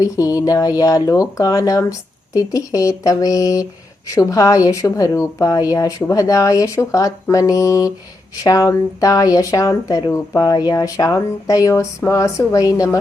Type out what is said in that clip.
ವಿಹೀನಾಯ ಲೋಕಾನಾಂ ಸ್ಥಿತಿಹೇತವೇ ಶುಭಾಯ ಶುಭರೂಪಾಯ ಶುಭದಾಯ ಶುಭಾತ್ಮನೆ ಶಾಂತಾಯ ಶಾಂತರೂಪಾಯ ಶಾಂತಯೋಸ್ಮಾಸು Y ನಮಃ.